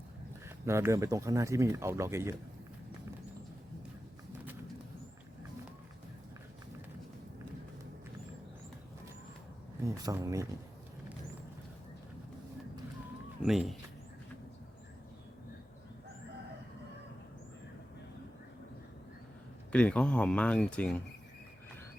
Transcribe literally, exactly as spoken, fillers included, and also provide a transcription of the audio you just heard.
เราเดินไปตรงข้างหน้าที่มีออกดอกเยอะๆ นี่ฝั่งนี้ นี่ กลิ่นเขาหอมมากจริงๆ